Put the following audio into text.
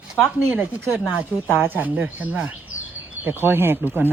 ฟักนี่แหละที่เชิดหน้าชูตาฉันเด้อฉันว่า แต่คอยแหกดูก่อนนะ